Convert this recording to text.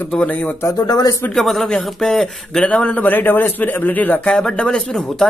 तो वो नहीं होता। तो डबल स्पीड का मतलब यहाँ पे गरेना वाले ने भले double speed ability रखा है, but double speed होता।